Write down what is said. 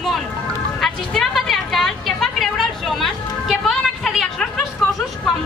Món. El sistema patriarcal que fa creure als homes que poden accedir als nostres cossos quan